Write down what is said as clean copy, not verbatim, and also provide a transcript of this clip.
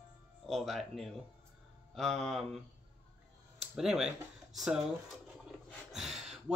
all that new. But anyway, so.